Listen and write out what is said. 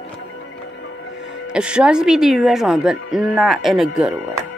It tries to be the original, but not in a good way.